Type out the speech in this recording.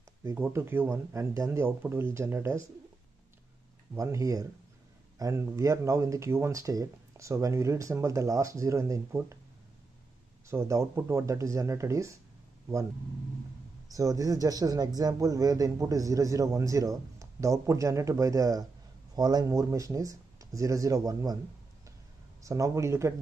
We go to Q1 and then the output will generate as 1 here, and we are now in the Q1 state. So when we read symbol the last 0 in the input, so the output what that is generated is 1. So this is just as an example where the input is 0010, the output generated by the following Moore machine is 0011. So now we look at